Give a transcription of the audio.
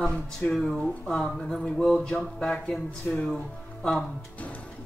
And then we will jump back into.